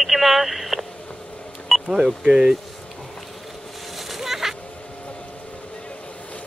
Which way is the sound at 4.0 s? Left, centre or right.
Centre.